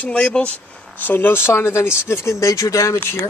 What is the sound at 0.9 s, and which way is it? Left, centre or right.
Speech, left.